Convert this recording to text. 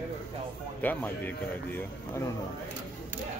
That might be a good idea. I don't know.